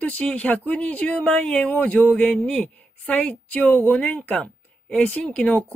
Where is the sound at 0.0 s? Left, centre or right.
Left.